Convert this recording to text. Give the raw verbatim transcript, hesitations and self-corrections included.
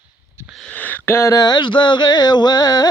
Qerejdağı.